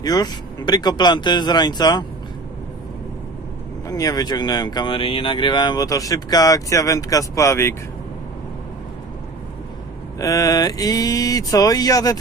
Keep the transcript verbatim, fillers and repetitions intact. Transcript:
Już brykoplanty z rańca. No nie wyciągnąłem kamery, nie nagrywałem, bo to szybka akcja, wędka, spławik. Eee, I co? I jadę.